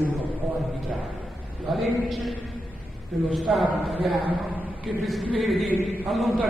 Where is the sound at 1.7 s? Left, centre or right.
Centre.